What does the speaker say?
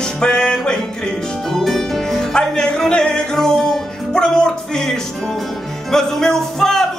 Espero em Cristo. Ai, negro, negro, por amor te visto, mas o meu fado.